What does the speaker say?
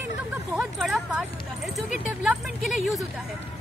Income का बहुत बड़ा पार्ट होता है जो कि डेवलपमेंट के लिए यूज होता है।